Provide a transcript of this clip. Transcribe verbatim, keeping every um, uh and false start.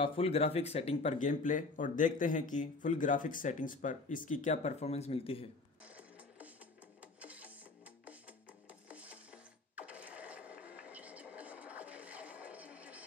Full graphic setting पर game play और देखते हैं कि full graphic settings पर इसकी क्या परफॉर्मेंस मिलती है।